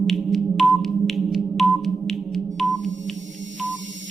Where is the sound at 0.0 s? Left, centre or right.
Centre.